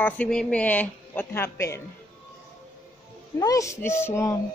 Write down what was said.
Si Mimi, what happened? Nice this one.